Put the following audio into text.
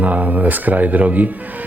Na skraj drogi.